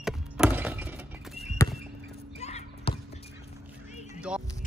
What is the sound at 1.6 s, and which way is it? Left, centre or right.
Basketball bounce, centre.